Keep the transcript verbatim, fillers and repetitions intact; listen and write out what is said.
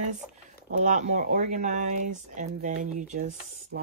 A lot more organized, and then you just slide.